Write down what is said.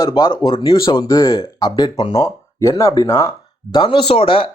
பார் ஒரு நியூஸை வந்து அப்டேட் பண்ணோம். என்ன அப்படின்னா, தனுஷோட